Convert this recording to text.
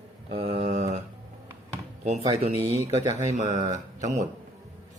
โคมไฟตัวนี้ก็จะให้มาทั้งหมด